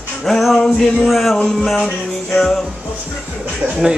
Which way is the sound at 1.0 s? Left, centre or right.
Centre.